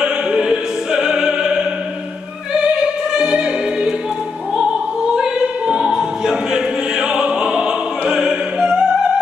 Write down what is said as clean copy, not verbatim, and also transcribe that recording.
Di sé. Mi trema un poco il cuore. Di a me mio.